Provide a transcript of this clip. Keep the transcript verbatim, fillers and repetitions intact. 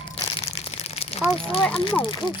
Kau sui among khu.